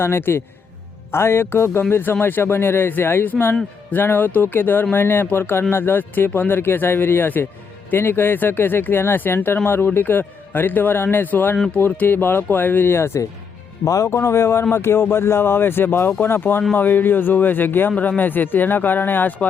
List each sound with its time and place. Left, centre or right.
0.0 s speech: left
1.8 s speech: left
13.8 s speech: left